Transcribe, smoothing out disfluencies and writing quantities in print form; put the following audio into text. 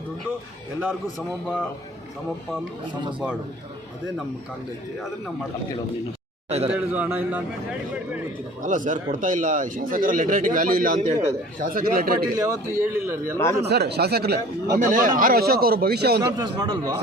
ದುಡ್ಡು ಎಲ್ಲರಿಗೂ ಸಮಪಾಲು ಸಮಬಾಳು, ಅದೇ ನಮ್ಮ ಕಾಂಗ್ರೆಸ್. ಅದನ್ನ ನಾವು ಮಾಡ್ತೀವಿ. ಹೇಳಿದ್ರು ಹಣ ಇಲ್ಲ ಅಂತ ಗೊತ್ತಿಲ್ಲ. ಅಲ್ಲ ಸರ್, ಕೊಡ್ತಾ ಇಲ್ಲ, ಶಾಸಕರ ಲೆಟರೇಟಿಗೆ ವ್ಯಾಲ್ಯೂ ಇಲ್ಲ ಅಂತ ಹೇಳ್ತಾ ಇದ್ದಾರೆ. ಶಾಸಕರ ಲೆಟರೇಟಿಗೆ ಪಾಟೀಲ್ ಯಾವತ್ತೂ ಹೇಳಿಲ್ಲ ರೀ ಎಲ್ಲ. ಸರ್, ಶಾಸಕರ ಆಮೇಲೆ ಆರ್ ಅಶೋಕ್ ಅವರು ಭವಿಷ್ಯ ಒಂದು ಕಾನ್ಫರೆನ್ಸ್ ಮಾಡಲ್ವಾ?